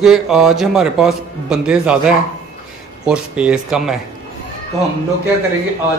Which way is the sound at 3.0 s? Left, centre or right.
Centre.